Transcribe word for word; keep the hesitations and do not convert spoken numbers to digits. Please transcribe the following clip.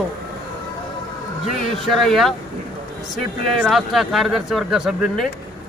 G Eshwaraiah, CPI రాష్ట్ర కార్యదర్శి వర్గ సభ్యుడిని.